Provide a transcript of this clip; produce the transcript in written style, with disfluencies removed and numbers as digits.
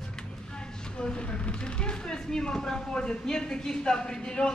Что это как бы черкес, то есть мимо проходит, нет каких-то определенных.